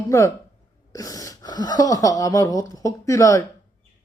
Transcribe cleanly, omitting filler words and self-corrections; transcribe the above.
না, আমাৰ শক্তি নাই।